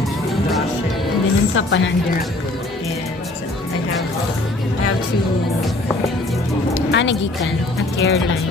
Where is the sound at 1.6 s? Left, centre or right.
Left.